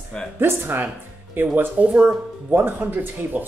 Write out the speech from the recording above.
Right. This time, it was over 100 tables.